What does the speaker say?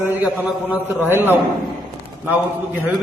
घेताना कोणाचं राहील नाव नाव घ्यावे.